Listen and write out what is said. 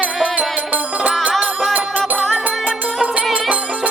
আমার কপালে বুঝি।